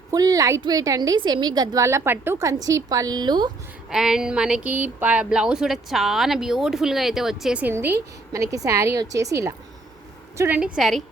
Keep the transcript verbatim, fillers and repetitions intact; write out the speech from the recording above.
Full light weight అండి. Semi Gadwal పట్టు, కంచి పళ్ళు. అండ్ మనకి బ్లౌజ్ కూడా చాలా బ్యూటిఫుల్గా అయితే వచ్చేసింది. మనకి శారీ వచ్చేసి ఇలా చూడండి శారీ.